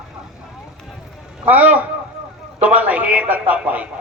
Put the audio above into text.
काय हो? तुम्हाला नाही, हे दत्ताप्पा आहे.